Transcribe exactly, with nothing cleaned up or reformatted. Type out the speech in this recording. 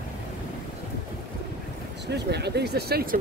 Excuse me, are these the seater